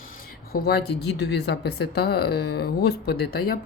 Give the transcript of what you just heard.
Ховати дідові записи. Та господи, та я б.